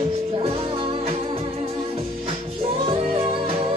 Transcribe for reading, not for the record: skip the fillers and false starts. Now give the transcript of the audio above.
Fly, fly.